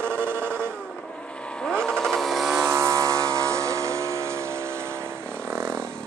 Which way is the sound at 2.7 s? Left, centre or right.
Right.